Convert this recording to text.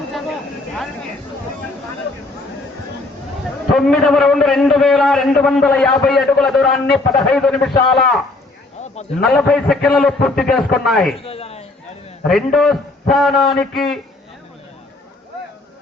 9వ round 2250 అడుగుల దూరాన్ని 15 నిమిషాల 40 సెకండ్లలో పూర్తి చేసుకున్నాయి. రెండో స్థానానికి.